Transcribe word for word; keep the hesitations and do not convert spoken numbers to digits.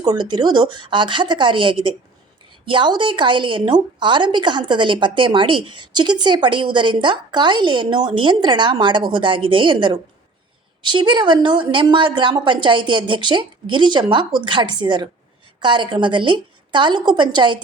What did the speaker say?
ಕೊಳ್ಳುತ್ತಿರುವುದು ಆಘಾತಕಾರಿಯಾಗಿದೆ. ಯಾವುದೇ ಕಾಯಿಲೆಯನ್ನು ಆರಂಭಿಕ ಹಂತದಲ್ಲಿ ಪತ್ತೆ ಮಾಡಿ ಚಿಕಿತ್ಸೆ ಪಡೆಯುವುದರಿಂದ ಕಾಯಿಲೆಯನ್ನು ನಿಯಂತ್ರಣ ಮಾಡಬಹುದಾಗಿದೆ ಎಂದರು. ಶಿಬಿರವನ್ನು ನೆಮ್ಮಾರ್ ಗ್ರಾಮ ಪಂಚಾಯಿತಿ ಅಧ್ಯಕ್ಷೆ ಗಿರಿಜಮ್ಮ ಉದ್ಘಾಟಿಸಿದರು. ಕಾರ್ಯಕ್ರಮದಲ್ಲಿ ತಾಲೂಕು ಪಂಚಾಯಿತಿ.